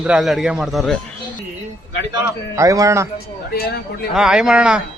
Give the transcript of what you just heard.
ಅಂದ್ರೆ ಅಲ್ಲಿ ಅಡುಗೆ ಮಾಡ್ತಾವ್ರೆ. ಆಯ್ ಮಾಡೋಣ, ಹಾಂ, ಆಯ್ ಮಾಡೋಣ.